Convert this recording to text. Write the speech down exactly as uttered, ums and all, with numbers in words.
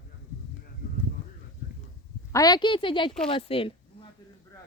А який це дядько Василь?